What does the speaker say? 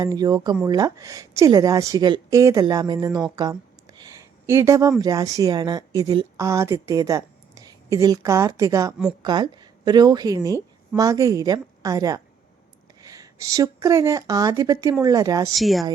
യോഗമുള്ള ചില രാശികൾ ഏതെല്ലാമെന്ന് നോക്കാം. ഇടവം രാശിയാണ് ഇതിൽ ആദ്യത്തേത്. ഇതിൽ കാർത്തിക മുക്കാൽ, രോഹിണി മകയിരം അര. ശുക്രന് ആധിപത്യമുള്ള രാശിയായ.